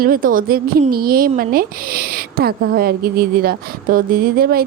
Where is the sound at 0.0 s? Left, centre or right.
Right.